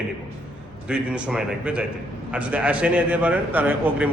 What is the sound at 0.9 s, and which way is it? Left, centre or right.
A man's voice, centre.